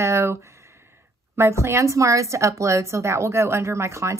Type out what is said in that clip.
So my plan tomorrow is to upload, so that will go under my content.